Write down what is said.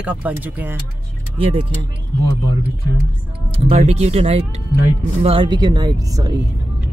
Cup बन चुके हैं, ये देखें। वो barbecue. Barbecue tonight. Night. Barbecue night, sorry.